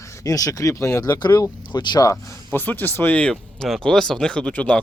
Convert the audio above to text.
Інше кріплення для крил, хоча по суті своєї колеса в них йдуть однакові.